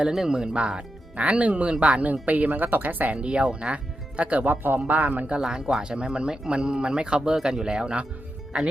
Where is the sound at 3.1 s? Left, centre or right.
Right.